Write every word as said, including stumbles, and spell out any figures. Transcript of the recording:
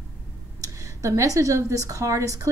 The message of this card is clear.